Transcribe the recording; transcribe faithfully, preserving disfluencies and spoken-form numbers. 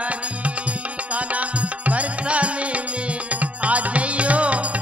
काना बरसाने में आ जाइयो।